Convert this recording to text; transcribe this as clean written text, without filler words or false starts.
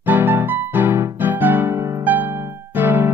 (no speech)